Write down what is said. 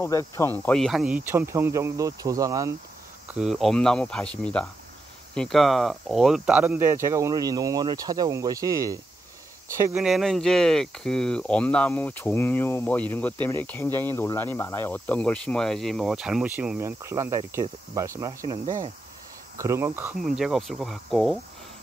1500평, 거의 한 2000평 정도 조성한 그 엄나무 밭입니다. 그러니까 다른데 제가 오늘 이 농원을 찾아온 것이 최근에는 이제 그 엄나무 종류 뭐 이런 것 때문에 굉장히 논란이 많아요. 어떤 걸 심어야지, 뭐 잘못 심으면 큰일 난다 이렇게 말씀을 하시는데 그런 건 큰 문제가 없을 것 같고.